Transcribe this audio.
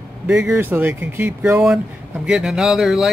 bigger so they can keep growing. I'm getting another light.